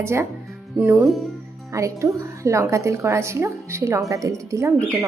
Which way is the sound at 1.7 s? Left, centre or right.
Right.